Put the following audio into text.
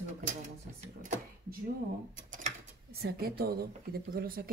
Lo que vamos a hacer hoy. Yo saqué todo y después que lo saqué,